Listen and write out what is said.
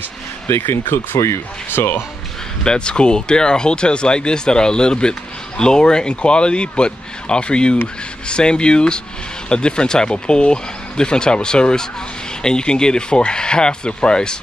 They can cook for you. So that's cool. There are hotels like this that are a little bit lower in quality, but offer you same views, a different type of pool, different type of service, and you can get it for half the price.